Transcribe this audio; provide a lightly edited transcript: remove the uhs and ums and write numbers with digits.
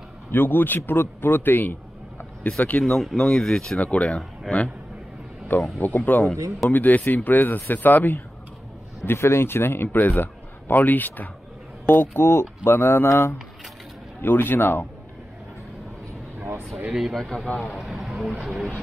Iogurte protein. Isso aqui não existe na Coreia, né? Então, vou comprar um. O nome dessa empresa, você sabe? Diferente, né? Empresa. Paulista. Coco, banana e original. Nossa, ele vai cagar muito hoje.